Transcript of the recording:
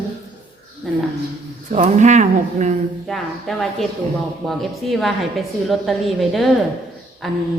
นั่นล่ะ 2561 จ้าแต่ว่าเจตูบอก FC ว่าให้ไปซื้อลอตเตอรี่ไว้เด้ออัน